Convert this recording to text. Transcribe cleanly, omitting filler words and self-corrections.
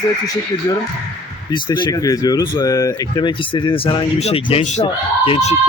Teşekkür ediyorum. Biz teşekkür ediyoruz. Eklemek istediğiniz herhangi bir şey Hocam çok sağ ol.